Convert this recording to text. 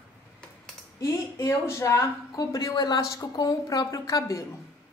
E eu já cobri o elástico com o próprio cabelo.